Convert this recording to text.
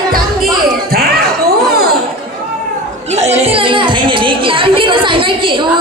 ತಂಗಿ. ಹಾ? ಹ್ಞೂ. ನಿಮ್ಗ್ ಗೊತ್ತಿಲ್ಲಲ್ಲ? ನಿಮ್ ತಂಗಿ ನೀಕಿ? ನನ್ಗಿಂತ ಸಣ್ಣಕ್ಕಿ.